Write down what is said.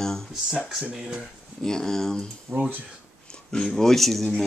The Sexinator. Yeah. Roaches. The roaches in there.